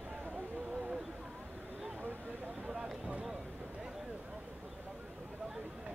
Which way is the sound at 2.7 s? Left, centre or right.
Right.